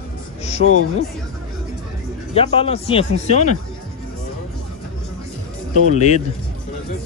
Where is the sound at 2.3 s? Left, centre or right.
Centre.